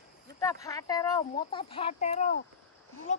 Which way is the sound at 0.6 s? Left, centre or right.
Centre.